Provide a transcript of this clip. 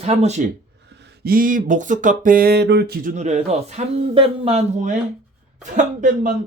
사무실, 이 목수카페를 기준으로 해서 300만 호에 300만.